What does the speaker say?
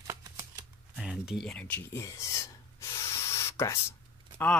And the energy is grass. Ah,